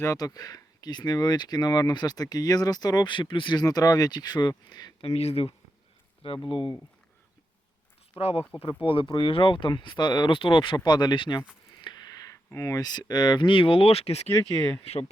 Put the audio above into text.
Взяток якийсь невеличкий, напевно, все ж таки є з розторопші, плюс різнотрав'я, тільки що там їздив, треба було у справах попри поле проїжджав, там розторопша падалішня. Ось, в ній волошки скільки, щоб